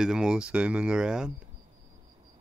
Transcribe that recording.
Them all swimming around.